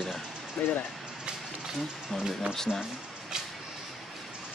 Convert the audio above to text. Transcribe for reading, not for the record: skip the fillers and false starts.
Bây giờ này. Mà được làm sao?